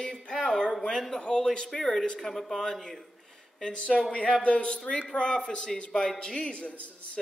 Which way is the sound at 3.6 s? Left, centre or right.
Left.